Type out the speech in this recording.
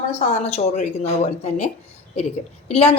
നമ്മൾ സാധാരണ ചോറ് കഴിക്കുന്നത് പോലെ തന്നെ ഇരിക്കും. ഇല്ല.